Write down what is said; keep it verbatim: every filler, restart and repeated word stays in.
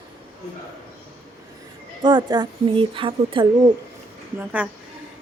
ก็จะมีพระพุทธรูปนะคะ